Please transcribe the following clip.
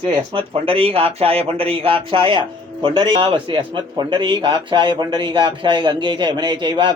యస్మత్ పుండరీకాక్షాయ పుండరీకాక్షాయ పుండరీకావస్య యస్మత్ పుండరీకాక్షాయ పుండరీకాక్షాయ గంగే చ యమునే చైవ.